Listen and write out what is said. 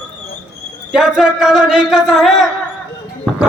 त्याचं कारण एकच आहे.